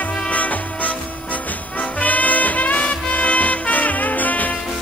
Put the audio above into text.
(no speech)